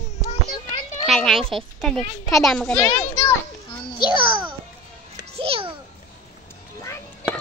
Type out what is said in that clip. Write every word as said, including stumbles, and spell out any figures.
હાલ હાલ છે, થડે થડામાં કરે.